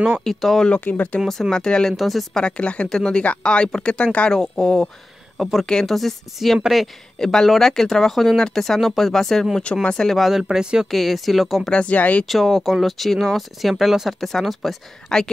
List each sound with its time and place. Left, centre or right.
0.2 s speech: centre
0.7 s speech: left
1.5 s speech: centre
2.0 s speech: centre
2.3 s speech: centre
5.4 s speech: centre
10.9 s speech: centre
11.7 s speech: left
12.3 s speech: centre